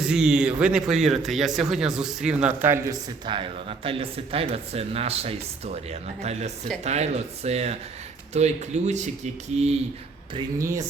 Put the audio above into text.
Друзі, ви не повірите, я сьогодні зустрів Наталю Ситайло. Наталя Ситайло — це наша історія. Наталя Ситайло — це той ключик, який приніс.